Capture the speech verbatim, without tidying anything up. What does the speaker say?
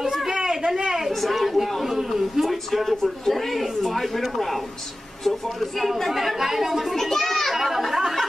Sige, dali. Second round. Fight scheduled for three five-minute rounds. So far, the Kaya ng.